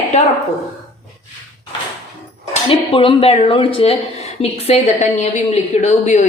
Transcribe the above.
ഏറ്റവും ഉറപ്പ്. ഞാനെപ്പോഴും വെള്ളം ഒഴിച്ച് മിക്സ് ചെയ്തിട്ട് തന്നെയാണ് വിം ലിക്വിഡ്.